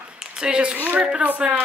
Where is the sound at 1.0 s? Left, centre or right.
Right.